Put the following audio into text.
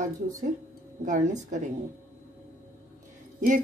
काजू से गार्निश करेंगे। ये।